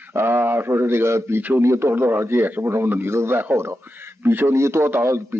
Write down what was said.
啊，说是这个比丘尼多少多少戒，什么什么的，女的在后头，比丘尼多少比。